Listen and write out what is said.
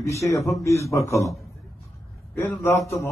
Bir şey yapın biz bakalım. Benim de aklıma